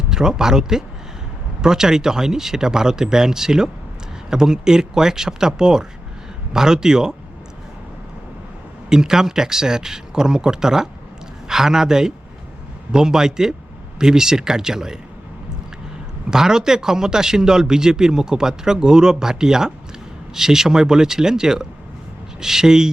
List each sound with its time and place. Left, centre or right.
0.1 s speech: centre
8.9 s speech: centre
16.3 s speech: centre